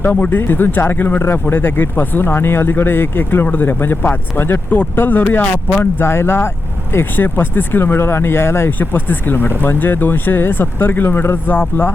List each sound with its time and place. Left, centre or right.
0.0 s speech: left